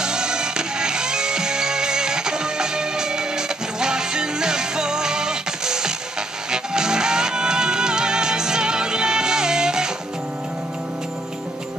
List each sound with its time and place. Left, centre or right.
0.0 s music: centre